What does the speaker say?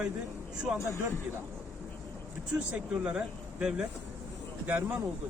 Şu anda 4 lira. Bütün sektörlere devlet derman oldu.